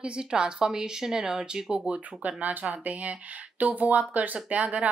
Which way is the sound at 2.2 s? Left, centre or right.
Right.